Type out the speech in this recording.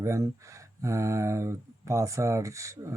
5 আর।